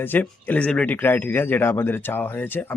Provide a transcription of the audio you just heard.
Eligibility criteria যেটা আমাদের চাওয়া হয়েছে।